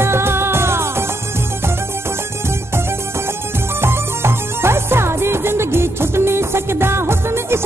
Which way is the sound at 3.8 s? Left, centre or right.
Right.